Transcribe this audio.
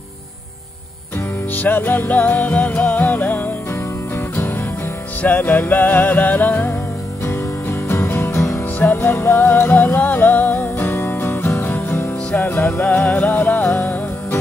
シャラララララ、シャララララ、シャラララララ、シャララララ。